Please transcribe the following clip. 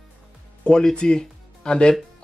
Quality and